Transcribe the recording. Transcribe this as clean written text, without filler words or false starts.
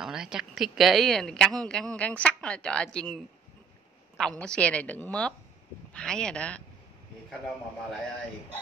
Nó chắc thiết kế gắn gắn gắn sắt là cho chiên tông cái xe này đừng mớp phải rồi đó. 你看到妈妈来啊。